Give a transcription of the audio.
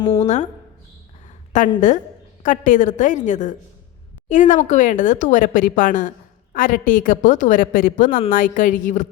3 തണ്ട് കട്ട് ചെയ്തെടുത്ത് അരിഞ്ഞത്. ഇനി നമുക്ക് വേണ്ടത് തുവരപ്പരിപ്പാണ്. 1/2 ടീ കപ്പ് തുവരപ്പരിപ്പ് നന്നായി കഴുകി.